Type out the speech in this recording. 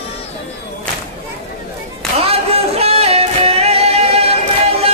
आग।